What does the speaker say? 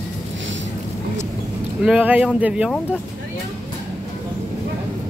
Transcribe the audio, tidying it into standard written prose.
Le rayon des viandes.